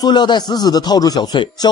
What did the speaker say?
塑料袋死死的套住小翠。小。